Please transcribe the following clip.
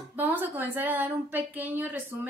Vamos a comenzar a dar un pequeño resumen.